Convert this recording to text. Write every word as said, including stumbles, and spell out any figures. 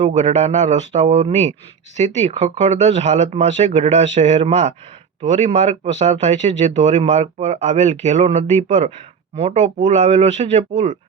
ગઢડાના રસ્તાઓની સ્થિતિ ખખડધજ હાલતમાં છે. ગઢડા શહેરમાં ધોરીમાર્ગ પસાર થાય છે, જે ધોરીમાર્ગ પર આવેલ ઘેલો નદી પર મોટો પુલ આવેલો છે, જે પુલ.